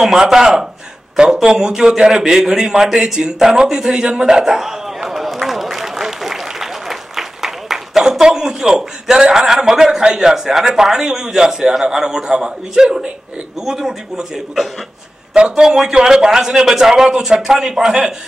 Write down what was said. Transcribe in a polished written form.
માતા તરતો મૂક્યો ત્યારે બે ઘડી માટે ચિંતા નહોતી થઈ જન્મદાતા. તરતો મૂક્યો ત્યારે આને મગર ખાઈ જશે, આને પાણી વયું જશે, આને મોઢામાં વિચાર્યું નહીં, એક દૂધનું ટીપું નથી આપ્યું. તરતો મૂક્યો, અરે પાંચને બચાવવા તું છઠ્ઠાની પાસે.